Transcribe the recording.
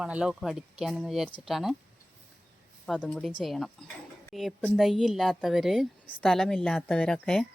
ആണല്ലോ കടിക്കാനെന്ന് വിചാരിച്ചിട്ടാണ്. അപ്പോൾ അതും കൂടി ചെയ്യണം. വേപ്പും തൈ ഇല്ലാത്തവർ, സ്ഥലമില്ലാത്തവരൊക്കെ.